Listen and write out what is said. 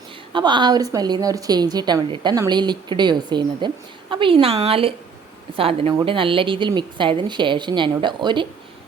അപ്പോൾ ആ ഒരു സ്മെല്ലിൽ നിന്ന് ഒരു ചേഞ്ച് കിട്ടാൻ വേണ്ടിയിട്ടാണ് നമ്മൾ ഈ ലിക്വിഡ് യൂസ് ചെയ്യുന്നത്. അപ്പോൾ ഈ നാല് സാധനം കൂടി നല്ല രീതിയിൽ മിക്സ് ആയതിന് ശേഷം ഞാനിവിടെ ഒരു